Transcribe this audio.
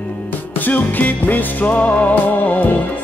To keep me strong.